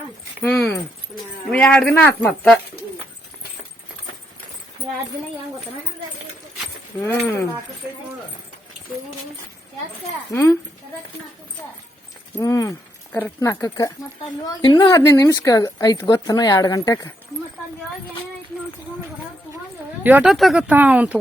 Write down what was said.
2 ದಿನ ಆತ್ ಮತ್ತ. 2 ದಿನ ಹೆಂಗ್ ಗೊತ್ತ? ಕರೆಕ್ಟ್ 4ಕ್ಕ. ಇನ್ನೂ 15 ನಿಮಿಷ ಐತ್ ಗೊತ್ತನ 2 ಗಂಟೆಕ. ಎಷ್ಟೊತ್ತಾಗತ್ತ ಅವ್ನ್.